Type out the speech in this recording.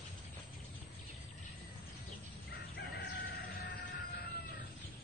(no speech)